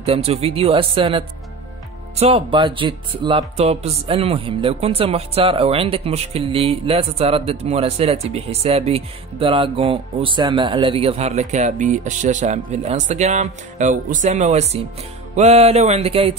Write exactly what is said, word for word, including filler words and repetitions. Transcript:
قدمت فيديو السنة top budget laptops. المهم لو كنت محتار أو عندك مشكل لي لا تتردد مراسلتي بحسابي دراغون أسامة الذي يظهر لك بالشاشة في الانستغرام أو أسامة وسيم. ولو عندك أي.